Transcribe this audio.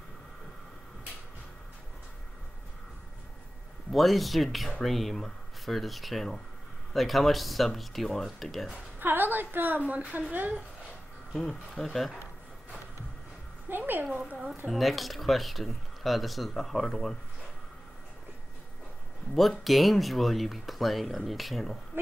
What is your dream for this channel? Like, how much subs do you want it to get? Probably like 100. Okay. Maybe we'll go to Next 100. question. Oh, this is a hard one. What games will you be playing on your channel?